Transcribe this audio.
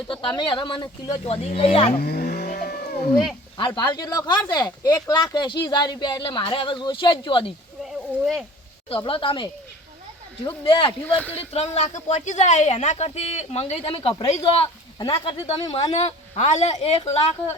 તો તમે હવે મને કિલો ચોદી લઈ આવો. ઓવે. હાલ ભાવ કેટલો ખબર છે? 1,80,000 રૂપિયા. એટલે મારે હવે જોશે જ ચોદી. ઓવે. તો તમે જો 2-2.5 વર્ષ સુધી 3 લાખ પહોંચી જાય, એના કરતી મંગાઈ તમે ગભરાઈ જાઓ. એના કરતી તમે મને હાલ 1 લાખ.